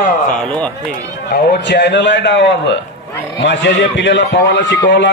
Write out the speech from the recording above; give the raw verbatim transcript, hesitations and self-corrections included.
चालू आहे. अहो, चॅनल आहे डावाचं. माशाच्या पिल्याला पवायला शिकवावं.